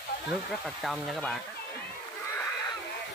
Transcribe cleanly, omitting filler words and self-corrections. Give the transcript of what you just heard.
Nước rất là trong nha các bạn.